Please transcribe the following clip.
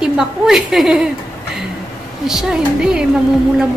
Ako eh. Siya hindi, mamumula.